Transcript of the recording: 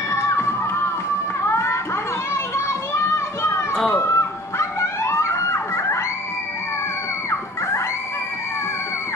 Oh.